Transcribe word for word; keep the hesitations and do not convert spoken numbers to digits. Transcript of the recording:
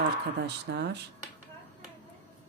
Arkadaşlar.